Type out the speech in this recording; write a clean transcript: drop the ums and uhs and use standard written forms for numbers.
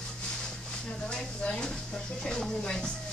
Сейчас, давай я позвоню, спрошу, чем они занимаются.